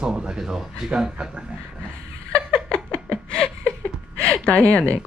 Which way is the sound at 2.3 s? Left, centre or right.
Left.